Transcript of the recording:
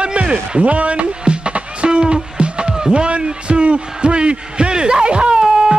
Minute. 1, 2, 1, 2, 3, hit it. Say ho!